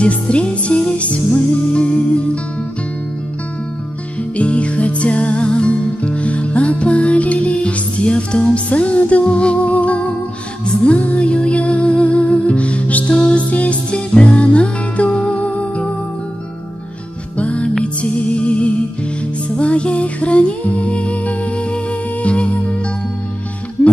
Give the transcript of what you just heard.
Встретились мы. И хотя опали листья в том саду, знаю я, что здесь тебя найду. В памяти своей храним.